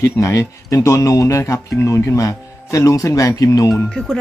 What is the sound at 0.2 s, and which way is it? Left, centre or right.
Speech, left.